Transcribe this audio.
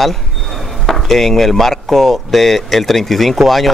En el marco del 35 años.